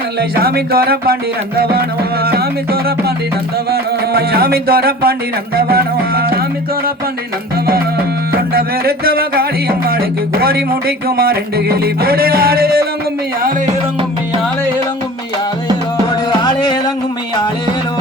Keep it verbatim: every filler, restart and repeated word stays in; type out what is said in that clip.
நல்ல சாமி தோர பாண்டி நந்தவனோ. சாமி தோர பாண்டி நந்தவனோ. சாமி தோர பாண்டி நந்தவனோ. சாமி தோர பாண்டி நந்தவனோ. கொண்ட பெருத்தவ காளியம்மாளுக்கு கோரி முடிக்குமா ரெண்டு கிளி போடு. ஆளே இளங்கும்மி ஆளே இளங்கும்மி ஆளே இளங்கும்மி ஆளே. போடு ஆளே இளங்கும்மி ஆளேலோ.